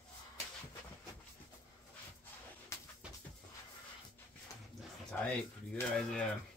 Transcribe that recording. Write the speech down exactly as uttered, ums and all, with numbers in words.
Nice and tight, pretty good, Isaiah.